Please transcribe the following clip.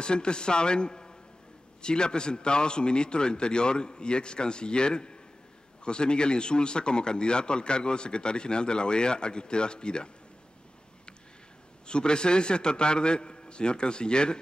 Presentes saben, Chile ha presentado a su ministro del Interior y ex canciller, José Miguel Insulza, como candidato al cargo de secretario general de la OEA a que usted aspira. Su presencia esta tarde, señor canciller,